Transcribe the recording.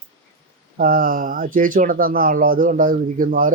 ആ ചേച്ചി കൊണ്ട് തന്നതാണല്ലോ, അതുകൊണ്ട് അത് ഇരിക്കുന്നു.